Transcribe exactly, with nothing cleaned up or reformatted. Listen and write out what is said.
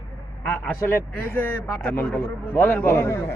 আ- আসলে এই যে বাচ্চা বলেন বলেন বলেন।